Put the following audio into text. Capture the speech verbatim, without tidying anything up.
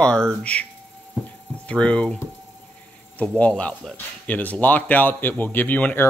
Charge through the wall outlet. It is locked out. It will give you an error.